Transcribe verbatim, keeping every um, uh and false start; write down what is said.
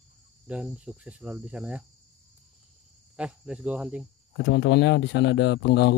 Dan sukses selalu di sana ya. Eh, let's go hunting. Ke teman-temannya, di sana ada pengganggu.